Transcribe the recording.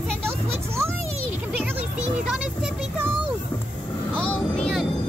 Nintendo Switch Lite! You can barely see, he's on his tippy toes! Oh man.